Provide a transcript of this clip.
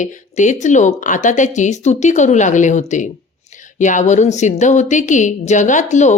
तेच लोक आता त्याची स्तुती करू लागले होते. यावरून सिद्ध होते की जगात लोक.